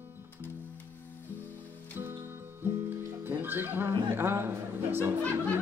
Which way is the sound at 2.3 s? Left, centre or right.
Right.